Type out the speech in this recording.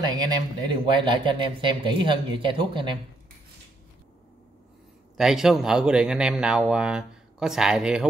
Này nghe anh em, để Điền quay lại cho anh em xem kỹ hơn về chai thuốc nha anh em. Đây số điện thoại của Điền, anh em nào có xài thì hú.